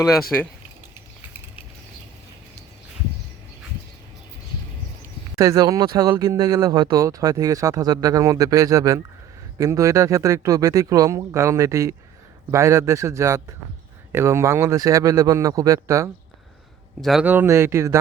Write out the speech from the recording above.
চলে আসে। সাইজে অন্য ছাগল কিনতে গেলে হয়তো 6 থেকে 7 হাজার টাকার মধ্যে পেয়ে যাবেন, কিন্তু এটার ক্ষেত্রে একটু ব্যতিক্রম, কারণ এটি বাইরের দেশের জাত এবং বাংলাদেশে অ্যাভেলেবল না খুব একটা, যার কারণে এটির দাম।